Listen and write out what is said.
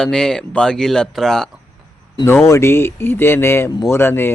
ಬಾಗಿಲತ್ರ ನೋಡಿ, ಇದೇನೆ ಮೂರನೇ.